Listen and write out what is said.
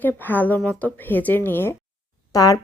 ভালো মতো ভেজে নিয়ে তারপর।